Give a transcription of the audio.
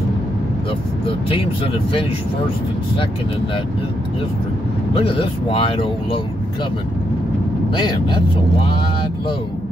The teams that have finished first and second in that district. Look at this wide old load coming. Man, that's a wide load.